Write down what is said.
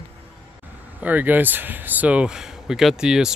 Alright guys, so we got the